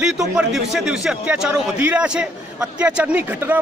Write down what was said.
દલિતો પર દિવસે દિવસે અત્યાચારો વધી રહ્યા છે. અત્યાચારની ઘટના.